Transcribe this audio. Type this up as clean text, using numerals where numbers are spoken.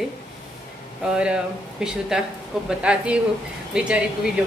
और विश्रुता को बताती हूँ, बेचारी को वीडियो।